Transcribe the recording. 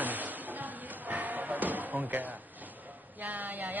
Won't get. Yeah.